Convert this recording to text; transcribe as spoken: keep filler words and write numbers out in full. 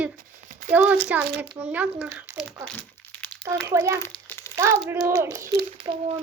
І оця непонятна штука. Так що я ставлю шість з половиною.